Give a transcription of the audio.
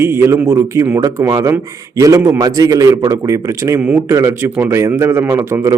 எலும்புருக்கி, முடக்குவாதம், எலும்பு மஜ்ஜைகள் ஏற்படக்கூடிய பிரச்சனை, மூட்டு அழற்சி போன்ற எந்த விதமான தொந்தரவு.